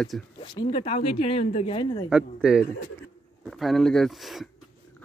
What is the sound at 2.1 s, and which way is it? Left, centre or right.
Speech, centre.